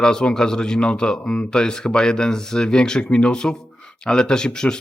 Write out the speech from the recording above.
Rozłąka z rodziną to jest chyba jeden z większych minusów, ale też i